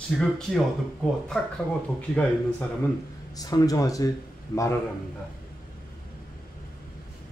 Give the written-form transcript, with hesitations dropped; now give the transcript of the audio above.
지극히 어둡고 탁하고 독기가 있는 사람은 상종하지 말아랍니다.